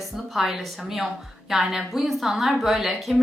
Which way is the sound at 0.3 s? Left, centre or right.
Centre.